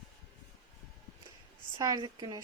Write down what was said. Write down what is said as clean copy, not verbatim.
Serdik güneş.